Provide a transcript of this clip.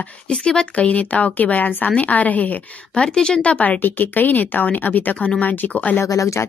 जिसके बाद कई नेताओं के बयान सामने आ रहे हैं। भारतीय जनता पार्टी के कई नेताओं ने अभी तक हनुमान जी को अलग अलग जाति।